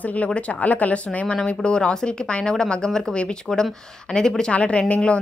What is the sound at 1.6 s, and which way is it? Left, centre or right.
Speech, left.